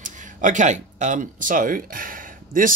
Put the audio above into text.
Okay, so this